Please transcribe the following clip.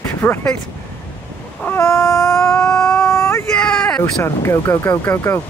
Right. Oh, yeah! Go, son. Go, go, go, go, go.